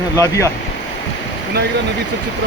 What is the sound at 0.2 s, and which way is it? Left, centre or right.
Speech, centre.